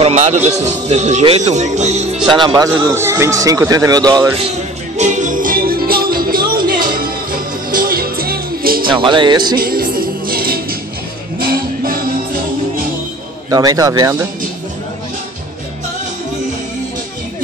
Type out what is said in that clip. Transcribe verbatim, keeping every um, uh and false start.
Formado desse, desse jeito, sai na base dos vinte e cinco, trinta mil dólares. Não, olha esse. Também tá à venda.